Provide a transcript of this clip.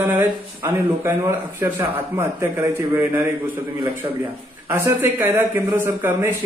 जाणार आहेत आणि लोकांवर अक्षरशः आत्महत्या करायची वेळ येणार, एक गोष्ट तुम्ही लक्षात घ्या. असाच एक कायदा केंद्र सरकारने.